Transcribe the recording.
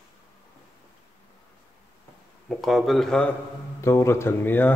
مقابلها دورة المياه.